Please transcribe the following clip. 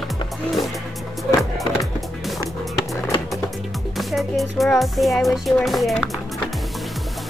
Turkish royalty, I wish you were here.